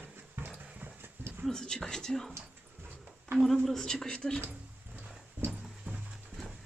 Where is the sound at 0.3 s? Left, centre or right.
Right.